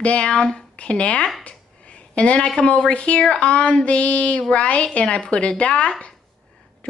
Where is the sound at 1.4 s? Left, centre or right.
Left.